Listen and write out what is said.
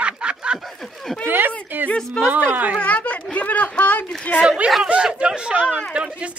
This is You're supposed to grab it and give it a hug, Jen. So we don't show them. Don't just.